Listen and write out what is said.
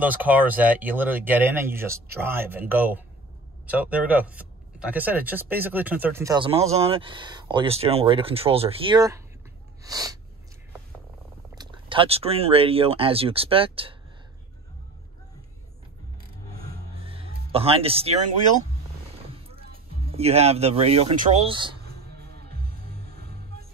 Those cars that you literally get in and you just drive and go. So there we go. Like I said, it just basically turned 13,000 miles on it. All your steering wheel radio controls are here. Touchscreen radio as you expect. Behind the steering wheel, you have the radio controls.